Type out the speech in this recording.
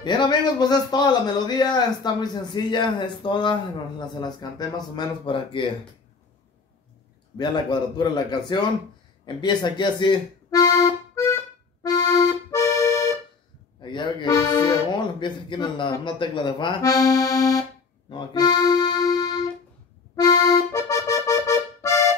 Bien amigos, pues es toda la melodía, está muy sencilla, es toda, se las canté más o menos para que vean la cuadratura de la canción. Empieza aquí así. Ahí ya ven que si bemol, empieza aquí en una tecla de fa. No, aquí.